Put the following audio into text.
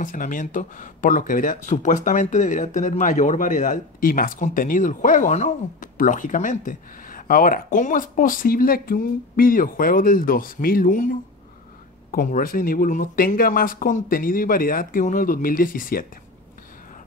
Almacenamiento, por lo que supuestamente debería tener mayor variedad y más contenido el juego, ¿no? Lógicamente. Ahora, ¿cómo es posible que un videojuego del 2001 como Resident Evil 1 tenga más contenido y variedad que uno del 2017?